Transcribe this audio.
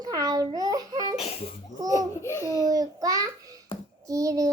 가루를 한 후 귤과 기름.